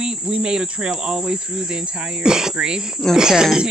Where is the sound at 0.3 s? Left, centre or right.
Right.